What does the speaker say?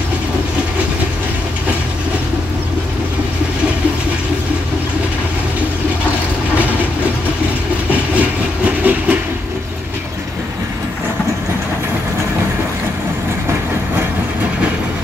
(no speech)